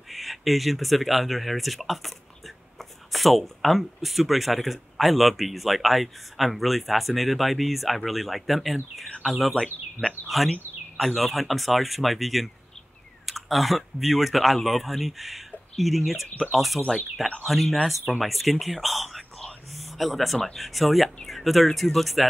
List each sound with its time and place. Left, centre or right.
0.1 s speech: centre